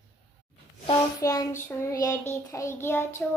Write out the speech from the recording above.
તો ફ્રેન્ડ્સ, હું રેડી થઈ ગયો છું.